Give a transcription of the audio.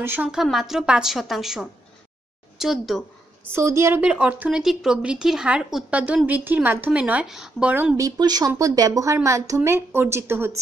জনসংখ্যা মাত্র 5%। 14. সৌদি আরবের অর্থনৈতিক প্রবৃদ্ধির হার উৎপাদন বৃদ্ধির মাধ্যমে নয়, বরং বিপুল সম্পদ ব্যবহার মাধ্যমে অর্জিত হচ্ছে।